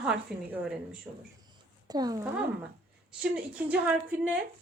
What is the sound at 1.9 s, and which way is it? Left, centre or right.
Speech, centre.